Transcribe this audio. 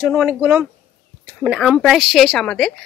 জন্য অনেকগুলো মানে আম প্রায় শেষ আমাদের।